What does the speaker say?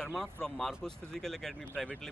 Sharma from Marcos Physical Academy Private.